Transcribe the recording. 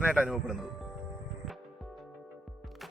ആയിട്ട് അനുഭവപ്പെടുന്നത്.